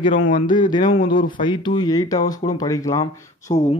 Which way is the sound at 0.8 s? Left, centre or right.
Left.